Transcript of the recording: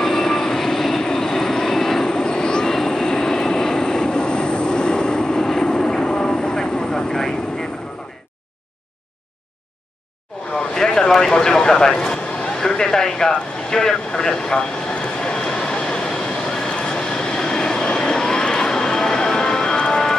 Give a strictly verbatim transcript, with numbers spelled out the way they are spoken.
開いたドアにご注目ください。空挺隊員が勢いよく飛び出してきます。